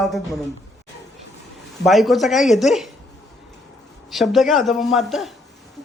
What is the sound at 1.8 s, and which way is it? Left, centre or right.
A woman's voice, centre.